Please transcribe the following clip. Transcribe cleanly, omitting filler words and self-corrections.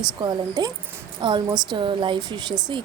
తీసుకోవాలంటే almost live fishes.